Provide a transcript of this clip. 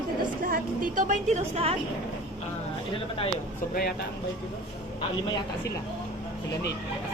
22 lahat. Tito, 22 lahat. Ah, ilan na ba tayo? Sobra yata ang 22? Ah, lima yata sila. Sila Nate.